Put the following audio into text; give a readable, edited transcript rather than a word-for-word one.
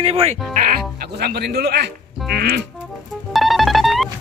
Ini boy. Ah, aku samperin dulu ah.